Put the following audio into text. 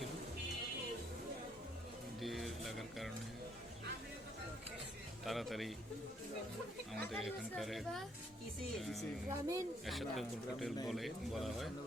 দিয়ে লাগার কারণে তাড়াতাড়ি আমাদের এখানকার এক এরশাদ কাকুর হোটেল বলা হয়।